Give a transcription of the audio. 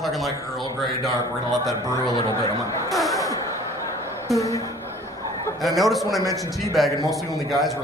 Talking like Earl Grey dark, we're going to let that brew a little bit. I'm like, and I noticed when I mentioned teabagging, mostly only guys were